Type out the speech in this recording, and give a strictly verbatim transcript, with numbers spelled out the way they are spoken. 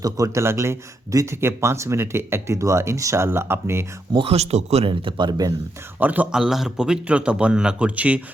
করতে লাগলে দুই থেকে পাঁচ মিনিটে একটি দোয়া ইনশাআল্লাহ আপনি মুখস্থ করে নিতে পারবেন। অর্থ আল্লাহর পবিত্রতা বর্ণনা করছি।